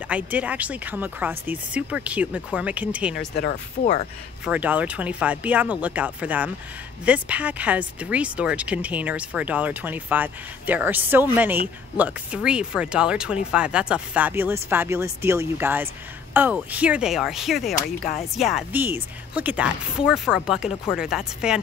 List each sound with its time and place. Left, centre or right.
0.1 s speech: centre
3.3 s speech: left
4.5 s speech: centre